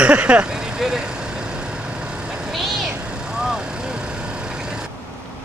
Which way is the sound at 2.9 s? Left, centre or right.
Centre.